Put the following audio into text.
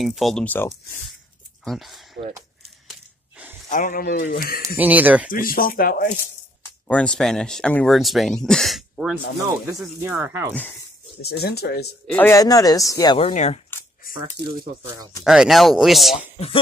Pulled himself. What? What? I don't know where we were. Me neither. Did we just walk that way? We're in Spanish. I mean, we're in Spain. We're in... No, this is near our house. This isn't or is? Oh, yeah, no, it is. Yeah, we're near. We're actually really close to our house. All right, now we...